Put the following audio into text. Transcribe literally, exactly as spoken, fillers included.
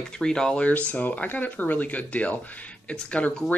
three dollars, so I got it for a really good deal. It's got a great